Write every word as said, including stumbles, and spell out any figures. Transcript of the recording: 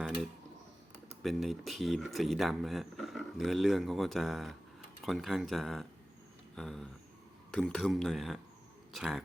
ใน เป็นในทีมสีดำนะฮะ เนื้อเรื่องเขาก็จะค่อนข้างจะ ทึมๆหน่อยฮะ ฉาก